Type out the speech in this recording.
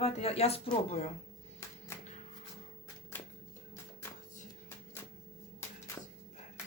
Давайте я спробую.